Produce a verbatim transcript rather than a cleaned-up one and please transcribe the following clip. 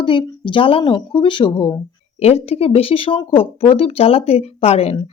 প্রদীপ জ্বালানো খুবই শুভ। এর থেকে বেশি সংখ্যক প্রদীপ জ্বালাতে পারেন।